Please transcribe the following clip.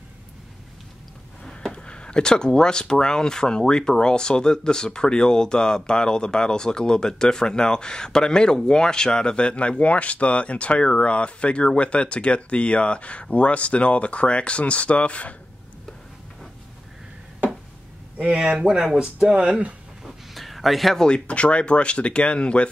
I took Rust Brown from Reaper also. This is a pretty old bottle. The bottles look a little bit different now. But I made a wash out of it, and I washed the entire figure with it to get the rust and all the cracks and stuff. And when I was done, I heavily dry brushed it again with